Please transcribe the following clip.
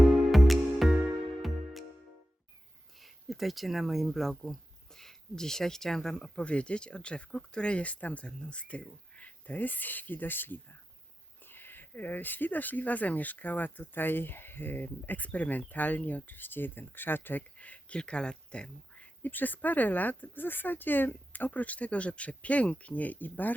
Witajcie na moim blogu. Dzisiaj chciałam Wam opowiedzieć o drzewku, które jest tam ze mną z tyłu. To jest świdośliwa. Świdośliwa zamieszkała tutaj eksperymentalnie, oczywiście jeden krzaczek, kilka lat temu. I przez parę lat w zasadzie oprócz tego, że przepięknie i bardzo